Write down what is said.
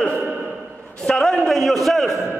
Surrender yourself.